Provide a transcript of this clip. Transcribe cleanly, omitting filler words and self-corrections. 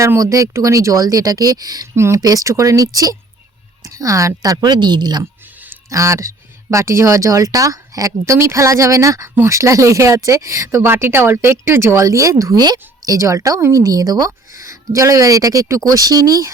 তার মধ্যে একটুখানি জল দিয়ে এটাকে পেস্ট করে নিচ্ছি, আর তারপরে দিয়ে দিলাম। আর বাটি যাওয়া জলটা একদমই ফেলা যাবে না, মশলা লেগে আছে। তো বাটিটা অল্প একটু জল দিয়ে ধুয়ে এই জলটাও আমি দিয়ে দেবো। চলো এবার এটাকে একটু কষিয়ে নিই।